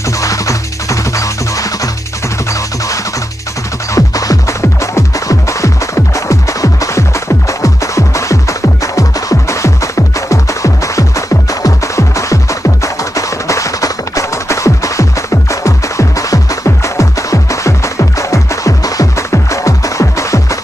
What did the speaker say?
(no speech)